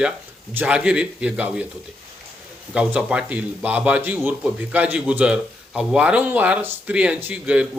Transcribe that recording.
जहागिरीत हे गाव येत होते. गावचा पाटील बाबाजी उर्फ भिकाजी गुजर हा वारंवार स्त्रियांची.